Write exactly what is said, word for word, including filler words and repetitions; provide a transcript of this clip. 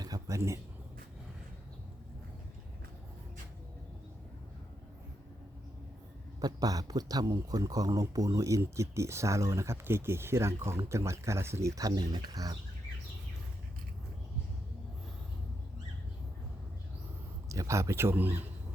นะครับวันนี้ วัดป่าพุทธมงคลของหลวงปู่นูอินจิตติสาโลนะครับ เกจิชื่อดังของจังหวัดกาฬสินธุ์อีกท่านหนึ่งนะครับ เดี๋ยวพาไปชม